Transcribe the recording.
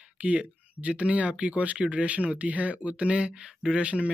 कि जितनी आपकी कोर्स की ड्यूरेशन होती है उतने ड्यूरेशन में।